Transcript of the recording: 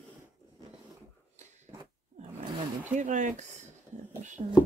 Einmal den T-Rex.